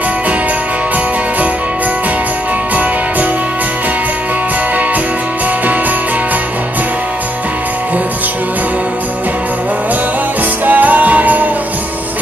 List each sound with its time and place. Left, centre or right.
10.6 s music: right